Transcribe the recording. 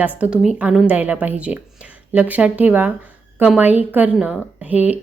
जास्त तुम्ही आणून द्यायला पाहिजे. लक्षात ठेवा, कमाई करणं हे.